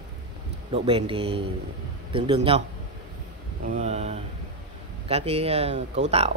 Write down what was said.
Độ bền thì tương đương nhau. Các cái cấu tạo.